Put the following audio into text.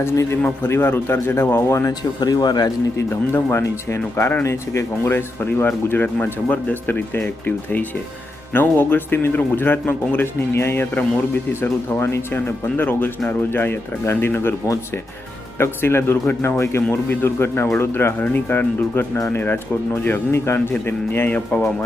રાજનીતિમાં ફરીવાર ઉતાર ચઢાવ આવવાના છે, ફરીવાર રાજનીતિ ધમધમવાની છે. એનું કારણ એ છે કે કોંગ્રેસ ફરીવાર ગુજરાતમાં જબરદસ્ત રીતે એક્ટિવ થઈ છે. 9 ઓગસ્ટથી મિત્રો, ગુજરાતમાં કોંગ્રેસની ન્યાય યાત્રા મોરબીથી શરૂ થવાની છે અને 15 ઓગસ્ટના રોજ આ યાત્રા ગાંધીનગર પહોંચશે. તક્ષશિલા દુર્ઘટના હોય કે મોરબી દુર્ઘટના, વડોદરા હરણીકાંડ દુર્ઘટના અને રાજકોટનો જે અગ્નિકાંડ છે તેને ન્યાય અપાવવા.